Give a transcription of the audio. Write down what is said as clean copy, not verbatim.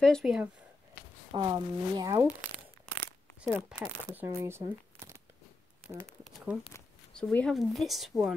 First we have our Meowth. It's in a pack for some reason. That's cool. So we have this one.